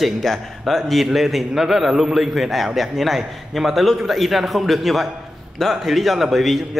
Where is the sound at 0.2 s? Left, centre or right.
Centre.